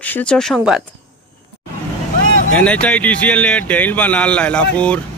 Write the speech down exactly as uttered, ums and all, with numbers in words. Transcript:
শিলচর সংবাদ। এনএইচআইডিসিএল এর ড্রেন বানাল লাইলাপুর।